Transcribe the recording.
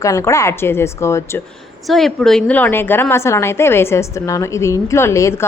కూడా యాడ్ చేసేసుకోవచ్చు. సో ఇప్పుడు ఇందులోనే గరం మసాలాను అయితే వేసేస్తున్నాను. ఇది ఇంట్లో లేదు.